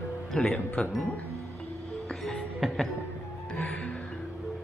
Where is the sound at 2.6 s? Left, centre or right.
Centre.